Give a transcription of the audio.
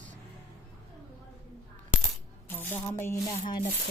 O, baka may hinahanap.